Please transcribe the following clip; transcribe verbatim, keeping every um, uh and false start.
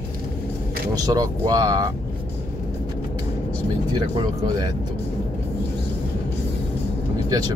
Non sarò qua a smentire quello che ho detto. Non mi piace.